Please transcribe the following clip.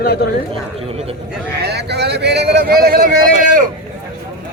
বিক্রি হলো দেখুন।